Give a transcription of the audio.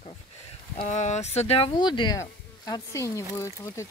Садоводы оценивают вот эту